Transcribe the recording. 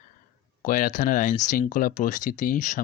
কয়রা থানার আইন শৃঙ্খলা পরিস্থিতি।